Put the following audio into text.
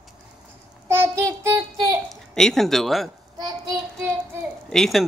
Ethan do it. Ethan.